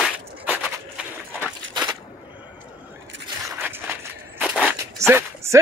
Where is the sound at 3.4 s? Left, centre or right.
Centre.